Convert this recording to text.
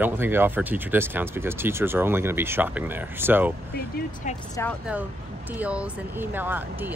Don't think they offer teacher discounts because teachers are only going to be shopping there. So they do text out though deals and email out deals.